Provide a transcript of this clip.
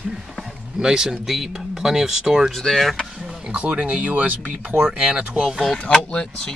Nice and deep, plenty of storage there, including a USB port and a 12-volt outlet, so you